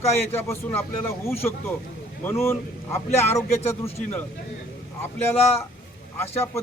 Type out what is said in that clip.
का याच्यापासून आपल्याला होऊ शकतो. म्हणून आपल्या आरोग्याच्या दृष्टीनं आपल्याला अशा.